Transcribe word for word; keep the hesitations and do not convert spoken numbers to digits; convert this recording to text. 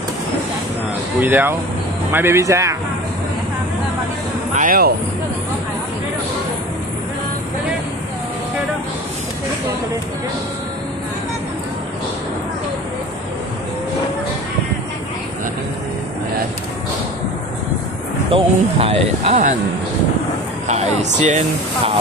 啊，贵了，买 baby 车啊？哎呦。东海岸海鲜。